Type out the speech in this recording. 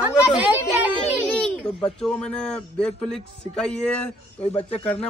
तो बच्चों को मैंने बैक फ्लिक सिखाई है, तो ये बच्चे करने।